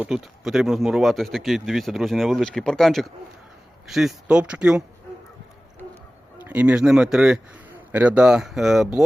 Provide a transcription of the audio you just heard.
Тут потрібно змурувати ось такий, дивіться, друзі, невеличкий парканчик. 6 стовпчиків. І між ними три ряда блоків.